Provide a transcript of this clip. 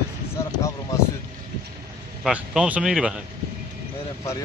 سر قبر مسعود. کام می‌ری بخیر؟ می‌ریم.